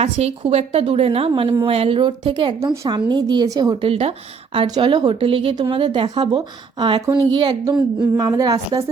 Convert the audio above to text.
কাছেই, খুব একটা দূরে না, মানে ম্যাল রোড থেকে একদম সামনেই দিয়েছে হোটেলটা। আর চলো হোটেলে গিয়ে তোমাদের দেখাবো। এখন গিয়ে একদম আমাদের আস্তে আস্তে।